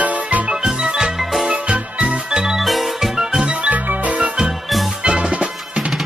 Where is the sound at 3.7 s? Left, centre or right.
Right.